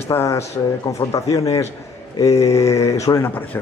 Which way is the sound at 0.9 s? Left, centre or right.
Left.